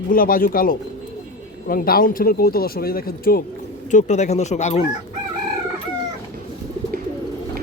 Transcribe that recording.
সবগুলা বাজু কালো এবং ডাউন শেপের কবুতর দর্শক। এই দেখেন চোখটা দেখেন দর্শক, আগুন।